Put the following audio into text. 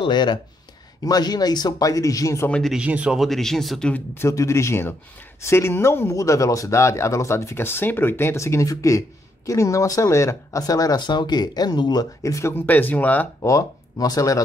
Acelera. Imagina aí seu pai dirigindo, sua mãe dirigindo, seu avô dirigindo, seu tio dirigindo. Se ele não muda a velocidade, a velocidade fica sempre 80, significa o quê? Que ele não acelera. A aceleração é o quê? É nula. Ele fica com o pezinho lá, ó, no acelerador.